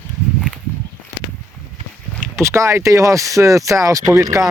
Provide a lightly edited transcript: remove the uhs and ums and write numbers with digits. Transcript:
Пускайте його з цього, з повідка.